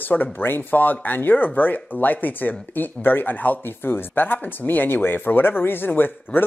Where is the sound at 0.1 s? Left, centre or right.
Left.